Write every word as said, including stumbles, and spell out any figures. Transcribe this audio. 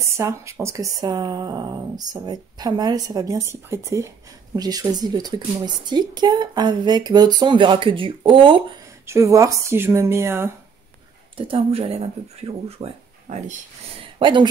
Ça, je pense que ça, ça va être pas mal, ça va bien s'y prêter. Donc j'ai choisi le truc humoristique avec... Bah, de toute façon, on ne verra que du haut. Je vais voir si je me mets un... peut-être un rouge à lèvres un peu plus rouge, ouais. Allez. Ouais, donc.